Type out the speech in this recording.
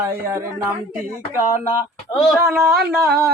আর নাম ঠিকানা জানা।